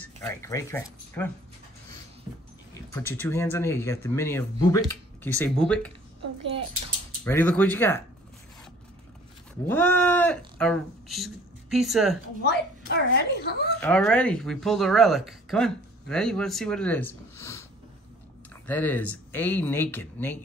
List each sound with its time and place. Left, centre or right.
0.0 s speech: centre
2.9 s speech: centre
7.2 s speech: centre
9.7 s speech: centre
12.4 s a child's voice: left
13.7 s speech: centre
18.7 s speech: centre